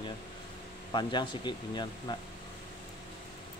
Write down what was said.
Panjang sikit punya nut.